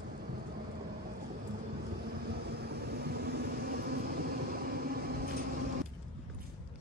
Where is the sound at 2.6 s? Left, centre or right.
Right.